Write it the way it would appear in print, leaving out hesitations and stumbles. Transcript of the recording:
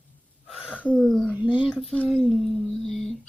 Фу, ми рванули.